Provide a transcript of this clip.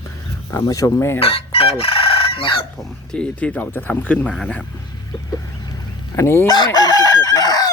พามาชมแม่หลักพ่อหลักนะครับผมที่เราจะทำขึ้นมานะครับ อันนี้แม่ M16 นะครับ